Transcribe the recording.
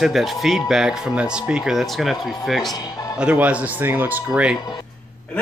That feedback from that speaker, that's going to have to be fixed. Otherwise, this thing looks great. And